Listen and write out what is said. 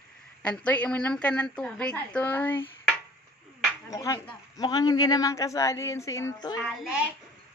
Antoy, uminom ka ng tubig, Toy. Mukhang hindi naman kasali yan si Intoy. Sali.